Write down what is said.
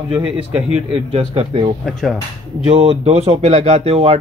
जो है इसका हीट एडजस्ट करते हो। अच्छा। जो 200 पे लगाते हो।